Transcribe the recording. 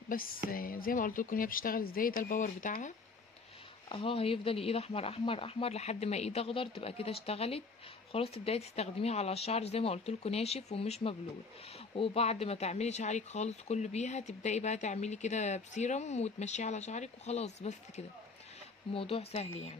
بس زي ما قلت لكم هي بتشتغل إزاي. ده ال power بتاعها اهو، هيفضل ايد أحمر أحمر أحمر لحد ما ايد أخضر، تبقى كده اشتغلت خلاص. تبداي تستخدميها على الشعر زي ما قلت لكم ناشف ومش مبلول. وبعد ما تعملي شعرك خالص كله بيها تبداي بقى تعملي كده بسيرم وتمشيه على شعرك وخلاص، بس كده الموضوع سهل يعني.